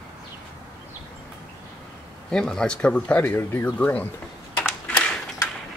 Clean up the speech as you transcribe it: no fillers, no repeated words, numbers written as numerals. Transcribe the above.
And a nice covered patio to do your grilling.